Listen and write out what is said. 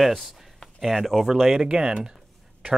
This and overlay it again, turn.